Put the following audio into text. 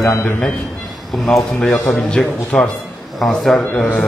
Değerlendirmek, bunun altında yatabilecek bu tarz kanser.